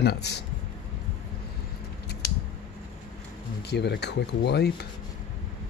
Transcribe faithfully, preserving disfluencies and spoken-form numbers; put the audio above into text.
Nuts. Give it a quick wipe.